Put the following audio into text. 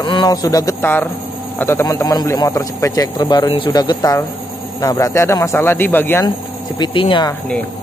0 sudah getar, atau teman-teman beli motor PCX terbaru ini sudah getar, nah berarti ada masalah di bagian CVT-nya nih.